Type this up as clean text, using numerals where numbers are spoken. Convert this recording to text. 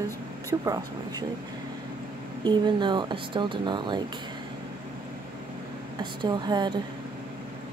Super awesome, actually. Even though I still did not like, I still had